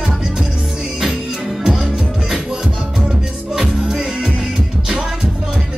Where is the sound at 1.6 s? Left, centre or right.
Centre.